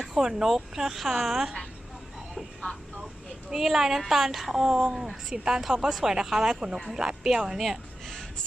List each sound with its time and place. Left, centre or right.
0.0 s a sound: centre
0.3 s a woman's voice: centre
3.5 s a woman's voice: centre
7.6 s speech: centre